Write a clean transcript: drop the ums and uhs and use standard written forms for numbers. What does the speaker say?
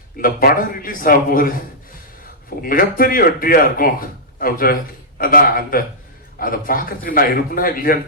இந்த படம் ரிலீஸ் ஆகும்போது மிகப்பெரிய வெற்றியா இருக்கும் அப்படின்னு. அதான் அதை பார்க்கறதுக்கு நான் இருப்பேனா இல்லையான்னு.